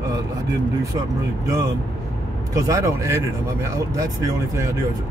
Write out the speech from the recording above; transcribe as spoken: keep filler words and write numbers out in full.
Uh, I didn't do something really dumb, 'cause I don't edit them. I mean, I, that's the only thing I do is